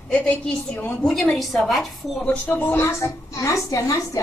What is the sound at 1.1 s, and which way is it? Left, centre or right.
A woman's voice, centre.